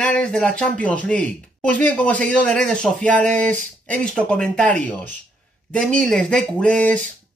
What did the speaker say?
De la Champions League. Pues bien, como seguidor de redes sociales, he visto comentarios de miles de culés.